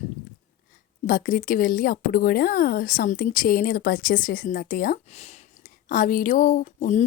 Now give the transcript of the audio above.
బక్రీద్కి వెళ్ళి అప్పుడు కూడా సంథింగ్ చైన్ ఏదో పర్చేస్ చేసింది అత్తయ్య. ఆ వీడియో.